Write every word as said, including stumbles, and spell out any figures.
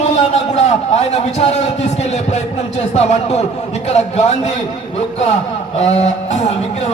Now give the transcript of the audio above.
మూలాన కూడా ఆయన విచారాలు తీసుకెళ్లే ప్రయత్నం చేస్తామంటూ ఇక్కడ గాంధీ యొక్క ఆ, విగ్రహం.